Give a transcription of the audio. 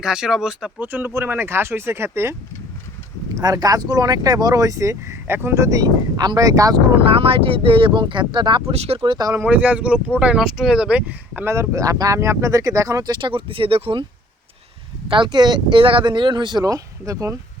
ঘাসের অবস্থা, প্রচণ্ড পরিমাণে ঘাস হয়েছে খেতে, আর গাছগুলো অনেকটাই বড় হয়েছে। এখন যদি আমরা এই গাছগুলো না মাটি দিই এবং ক্ষেতটা না পরিষ্কার করি তাহলে মরিচ গাছগুলো পুরোটাই নষ্ট হয়ে যাবে। আমি আপনাদেরকে দেখানোর চেষ্টা করতেছি। দেখুন, কালকে এই জায়গাতে নিড়ন হয়েছিল, দেখুন।